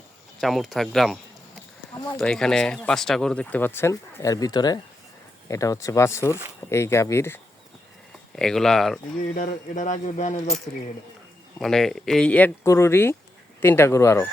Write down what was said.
চামুর্থা গ্রাম। তো এখানে 5টা গরু দেখতে পাচ্ছেন, এর ভিতরে এটা হচ্ছে বাছুর এই গাভীর। এগুলার মানে এই এক গরুরই 3টা গরু আরো।